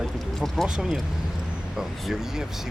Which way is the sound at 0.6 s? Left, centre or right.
Centre.